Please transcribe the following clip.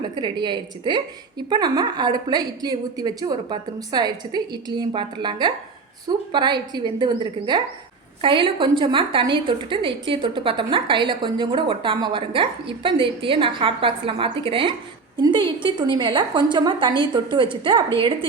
நம்மளுக்கு ரெடி ஆயிடுச்சுது. இப்போ நம்ம அடுப்பில் இட்லியை ஊற்றி வச்சு ஒரு 10 நிமிஷம் ஆயிடுச்சுது. இட்லியும் பார்த்துடலாங்க. சூப்பராக இட்லி வெந்து வந்திருக்குங்க. கையில் கொஞ்சமாக தண்ணியை தொட்டுட்டு இந்த இட்லியை தொட்டு பார்த்தோம்னா கையில் கொஞ்சம் கூட ஒட்டாமல் வருங்க. இப்போ இந்த இட்லியை நான் ஹாட் பாக்ஸில் மாற்றிக்கிறேன். இந்த இட்லி துணி மேலே கொஞ்சமாக தண்ணியை தொட்டு வச்சுட்டு அப்படி எடுத்து